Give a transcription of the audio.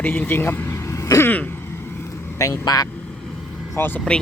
ดีจริง ๆ ครับ แต่งปาก คอสปริง